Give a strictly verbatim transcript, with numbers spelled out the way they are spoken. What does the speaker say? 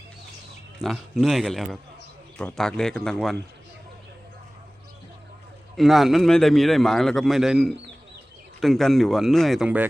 นะเหนื่อยกันแล้วครับเพราะตากแดดกันทั้งวัน งานมันไม่ได้มีได้หมายแล้วก็ไม่ได้ ตึงกันอยู่ว่าเหนื่อยต้องแบก